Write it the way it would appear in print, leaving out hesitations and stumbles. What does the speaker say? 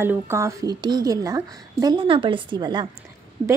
ಹಾಲು, ಕಾಫಿ, ಟೀಗೆಲ್ಲ ಬೆಲ್ಲನ ಬಳಸ್ತೀವಲ್ಲ.